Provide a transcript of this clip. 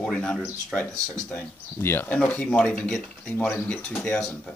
1400 straight to 16. Yeah. And look, he might even get 2,000, but.